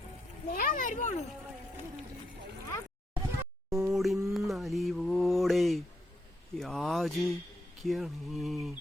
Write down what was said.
ോടിന്നലിവോടെ യാചിക്കണേ.